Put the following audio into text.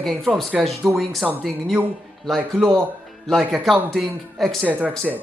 Again from scratch, doing something new like law, like accounting, etc., etc.